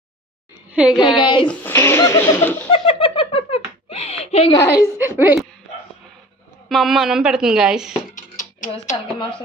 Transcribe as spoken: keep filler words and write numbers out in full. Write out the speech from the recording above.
Hey guys, hey guys, మా అమ్మ అన్నం పెడుతుంది గాయ్స్. రోజు తలకాయ మాంసం.